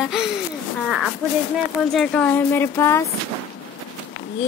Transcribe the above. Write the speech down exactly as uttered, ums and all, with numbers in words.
आपको देखना है कौन सा टॉय है मेरे पास। ये।